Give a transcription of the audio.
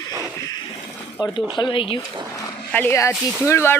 અડધું ઠલવાઈ ગયું ખાલી. આ ધૂળવાળું.